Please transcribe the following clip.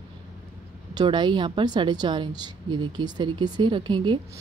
चौड़ाई यहाँ पर 4.5 इंच, ये देखिए इस तरीके से रखेंगे।